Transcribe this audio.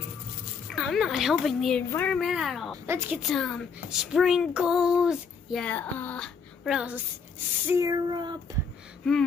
I'm not helping the environment at all. Let's get some sprinkles. Yeah, what else? Syrup.